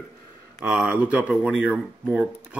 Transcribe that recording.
I looked up at one of your more